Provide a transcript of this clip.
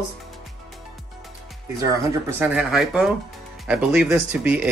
These are 100% het hypo. I believe this to be